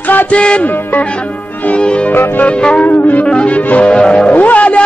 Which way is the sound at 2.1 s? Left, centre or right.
Left.